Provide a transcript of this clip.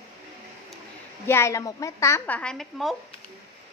Dài là 1m8 và 2m1.